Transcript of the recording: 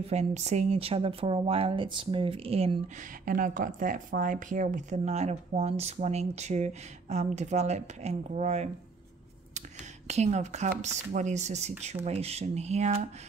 And seeing each other for a while, let's move in. And I got that vibe here with the Knight of Wands, wanting to develop and grow. King of Cups, what is the situation here?